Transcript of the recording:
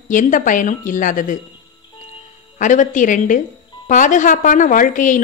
எந்த பயனும் இல்லாதது. 62. பாதுகாப்பான வாழ்க்கையை.